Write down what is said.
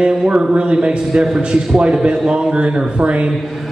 And where it really makes a difference, she's quite a bit longer in her frame.